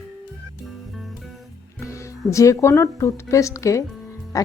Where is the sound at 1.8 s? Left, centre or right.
Left.